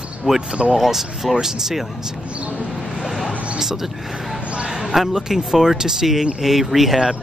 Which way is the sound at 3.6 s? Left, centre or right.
Centre.